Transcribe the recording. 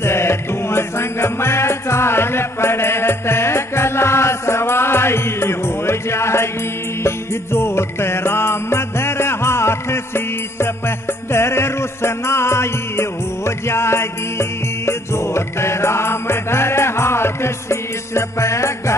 तू संग में चाल पड़े ते कला सवाई हो जाएगी। जोत राम धर हाथ शीश पे धर रुसनाई हो जाएगी। जोत राम धर हाथ शीश पे।